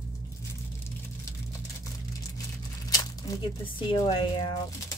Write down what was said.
Let me get the COA out.